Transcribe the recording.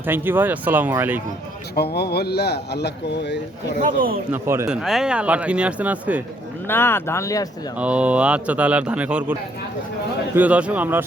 Thank you ভাই, আসসালামু আলাইকুম। সম্ভব হলে আল্লাহ না পরে। পাট কিনে আসছেন আজকে? না, ধান নিয়ে আসছিলাম। ও আচ্ছা, তাহলে আর ধানের খবর। প্রিয় দর্শক, আমরা।